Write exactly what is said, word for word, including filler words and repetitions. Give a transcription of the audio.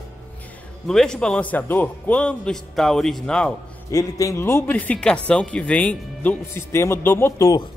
No eixo balanceador, quando está original, ele tem lubrificação que vem do sistema do motor.